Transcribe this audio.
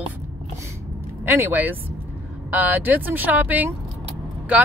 Anyways, did some shopping, got